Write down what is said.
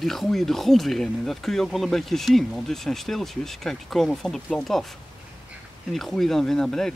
Die groeien de grond weer in en dat kun je ook wel een beetje zien, want dit zijn steeltjes. Kijk, die komen van de plant af. En die groeien dan weer naar beneden.